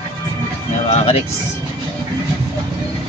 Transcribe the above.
Yan mga kaniks.